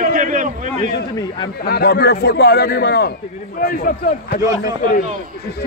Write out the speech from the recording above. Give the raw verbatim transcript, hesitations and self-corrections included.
Listen to me. I'm, I'm But great football, you give me now. I don't mess with him.